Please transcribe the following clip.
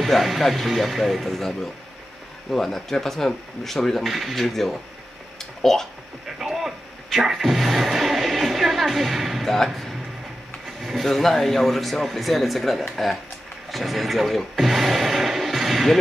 Да, как же я про это забыл. Ну ладно, теперь посмотрим, что там ближе к делу. О! Это он! Черт! Гранаты! Так. Да знаю я уже все, прицелиться граната. Сейчас я сделаю им.